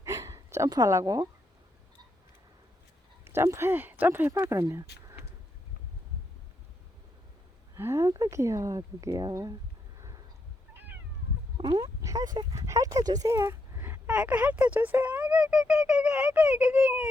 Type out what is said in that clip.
점프하려고? 점프해. 점프해봐, 그러면. 아이고, 귀여워, 아이고, 귀여워. 응? 하세요. 핥아주세요. 아이고, 핥아주세요. 아이고, 아이고, 아이고, 아이고, 아이고, 아이고.